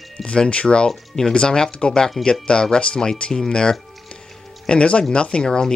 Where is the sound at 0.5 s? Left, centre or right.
Left.